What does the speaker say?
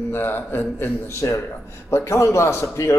In this area. But Carnglass